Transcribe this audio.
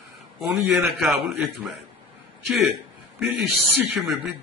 Onu yenə qəbul etməyib. Ki, bir işçi kimi, bir